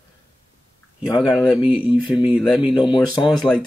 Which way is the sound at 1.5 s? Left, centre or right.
Centre.